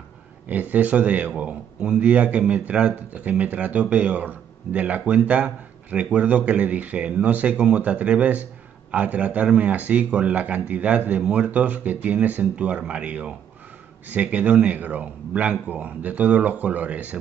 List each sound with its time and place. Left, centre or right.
0.5 s speech: right